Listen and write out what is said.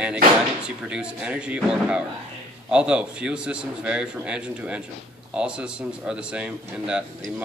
And ignited to produce energy or power. Although fuel systems vary from engine to engine, all systems are the same in that they